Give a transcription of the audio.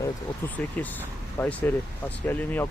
Evet, 38 Kayseri askerliğimi yaptım.